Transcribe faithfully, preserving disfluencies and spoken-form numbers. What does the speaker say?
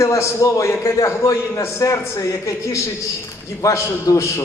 Слово, яке лягло їй на серце, яке тішить вашу душу.